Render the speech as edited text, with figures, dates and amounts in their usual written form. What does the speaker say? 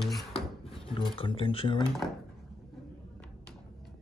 Do a content sharing.